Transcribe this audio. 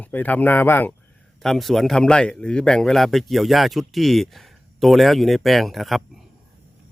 ไปทำนาบ้าง ทำสวนทำไร่ หรือแบ่งเวลาไปเกี่ยวหญ้าชุดที่ โตแล้วอยู่ในแปลงนะครับ